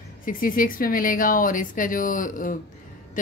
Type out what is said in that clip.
66 पे मिलेगा। और इसका जो